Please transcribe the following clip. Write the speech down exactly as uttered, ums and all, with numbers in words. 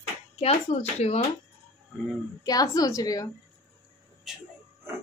क्या सोच रहे हो? हाँ? क्या सोच रहे हो? कुछ नहीं।